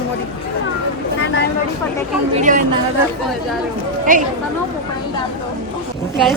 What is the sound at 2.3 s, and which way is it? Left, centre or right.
Speech, right.